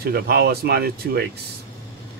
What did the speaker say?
To the power minus 2x.